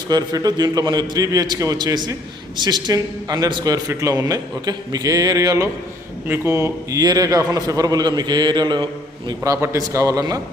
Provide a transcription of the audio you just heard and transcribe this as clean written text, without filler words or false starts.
Square feet. దీంట్లో మనకి 3 BHK వచ్చేసి 1600 స్క్వేర్ ఫీట్లో ఉన్నాయి. ఓకే, మీకు ఏ ఏరియాలో, మీకు ఈ ఏరియా కాకుండా ఫేవరబుల్గా మీకు ఏ ఏరియాలో మీకు ప్రాపర్టీస్ కావాలన్నా.